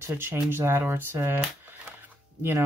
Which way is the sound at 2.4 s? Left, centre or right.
Right.